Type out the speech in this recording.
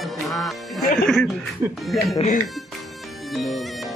Iki lho.